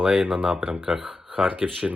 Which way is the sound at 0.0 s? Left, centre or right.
Right.